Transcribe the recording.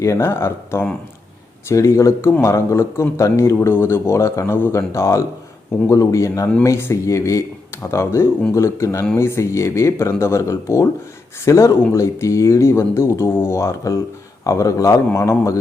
என அர்த்தம். செடிகளுக்கும் மரங்களுக்கும் தண்ணீர் விடுவது போல கனவு கண்டால் உங்களுடைய நன்மை செய்யவே, அதாவது உங்களுக்கு நன்மை செய்யவே பிறந்தவர்கள் போல் சிலர் உங்களை தேடி வந்து உதவுவார்கள். அவர்களால் மனம்.